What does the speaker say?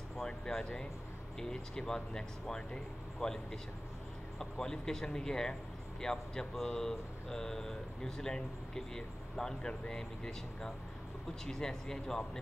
Point पे आ जाएं। As के बाद नेक्स्ट पॉइंट है क्वालिफ़िकेशन। अब क्वालिफ़िकेशन में ये है कि आप जब न्यूजीलैंड के लिए प्लान करते हैं इमिग्रेशन का, तो कुछ चीज़ें ऐसी हैं जो आपने।